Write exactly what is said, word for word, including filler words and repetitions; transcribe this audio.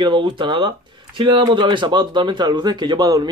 Que no me gusta nada. Si le damos otra vez, apaga totalmente las luces, que yo para dormir.